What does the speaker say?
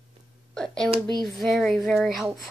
It would be very, very helpful.